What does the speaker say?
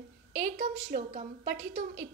एकं श्लोकं पठितुम्।